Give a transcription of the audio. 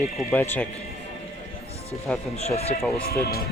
Kubeczek z cytatem siostry Faustyny.